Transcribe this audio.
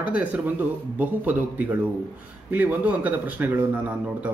ಪಾಠದ ಹೆಸರು ಬಂದು ಬಹುಪದೋಕ್ತಿಗಳು. ಇಲ್ಲಿ ಒಂದು ಅಂಕದ ಪ್ರಶ್ನೆಗಳನ್ನು ನಾನು ನೋಡ್ತಾ.